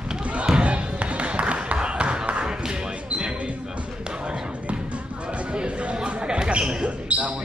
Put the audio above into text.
I don't know if it's like heavy invested in XRP. I got some XRP. That one.